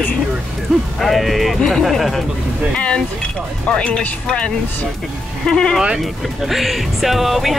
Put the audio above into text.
Hey. And our English friends. Right. So we